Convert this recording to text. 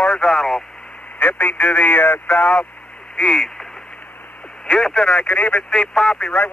Horizontal, dipping to the southeast. Houston, I can even see Poppy right.